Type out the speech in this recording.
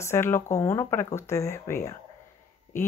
Hacerlo con uno para que ustedes vean. Y